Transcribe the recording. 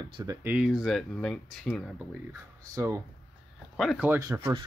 To the A's at 19, I believe. So, quite a collection of first.